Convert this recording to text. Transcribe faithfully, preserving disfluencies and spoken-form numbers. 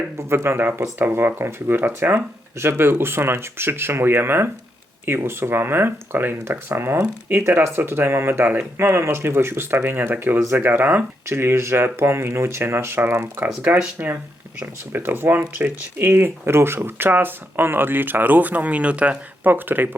Tak wyglądała podstawowa konfiguracja. Żeby usunąć, przytrzymujemy i usuwamy. Kolejny tak samo. I teraz co tutaj mamy dalej? Mamy możliwość ustawienia takiego zegara, czyli że po minucie nasza lampka zgaśnie. Możemy sobie to włączyć i ruszył czas. On odlicza równą minutę, po której po